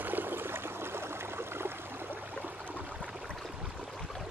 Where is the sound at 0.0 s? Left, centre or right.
Right.